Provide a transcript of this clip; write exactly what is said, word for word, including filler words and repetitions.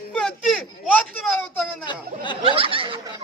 வெத்தி ஓத்து மேல ஊத்தாங்க.